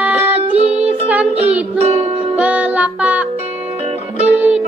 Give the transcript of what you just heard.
Jisan itu pelapak.